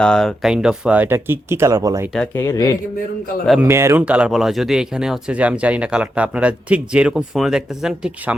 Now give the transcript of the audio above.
Kind of, এটা কি কি কালার বলা হয় এটাকে? Red, maroon colour. Maroon colour বলা হয়। যদি এখানে হচ্ছে যে আমি জানি না কালারটা, আপনারা ঠিক যেরকম ফোনে দেখতেছেন ঠিক।